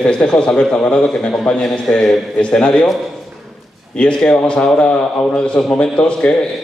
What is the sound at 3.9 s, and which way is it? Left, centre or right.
A man's voice, centre.